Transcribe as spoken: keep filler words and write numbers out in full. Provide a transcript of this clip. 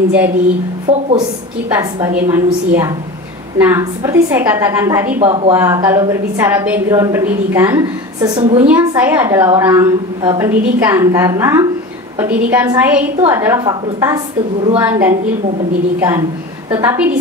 Menjadi fokus kita sebagai manusia. Nah, seperti saya katakan tadi bahwa kalau berbicara background pendidikan, sesungguhnya saya adalah orang e, pendidikan karena pendidikan saya itu adalah Fakultas Keguruan dan Ilmu Pendidikan. Tetapi di